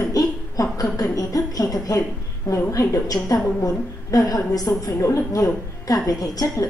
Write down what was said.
Ít hoặc không cần ý thức khi thực hiện. Nếu hành động chúng ta mong muốn đòi hỏi người dùng phải nỗ lực nhiều, cả về thể chất lẫn.